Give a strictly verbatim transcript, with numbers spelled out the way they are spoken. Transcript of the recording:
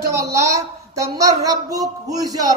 Of Allah. Tamar Rabbuk, who is your